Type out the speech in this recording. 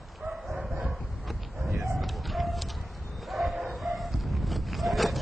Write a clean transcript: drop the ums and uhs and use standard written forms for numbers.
Есть работа.